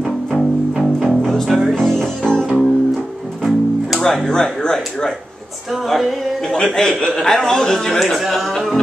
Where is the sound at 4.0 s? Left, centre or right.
Centre.